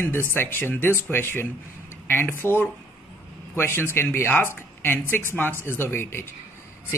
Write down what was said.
In this section, this question, and 4 questions can be asked and 6 marks is the weightage.